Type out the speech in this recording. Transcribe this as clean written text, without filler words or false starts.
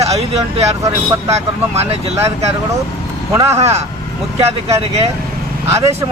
5/8/2024ರಂದು ಮಾನ್ಯ ಜಿಲ್ಲಾಧಿಕಾರಿಗಳು ಪುನಃ ಮುಖ್ಯಾಧಿಕಾರಿಗೆ ಆದೇಶ.